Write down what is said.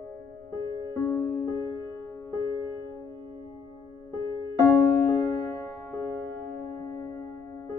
(no speech)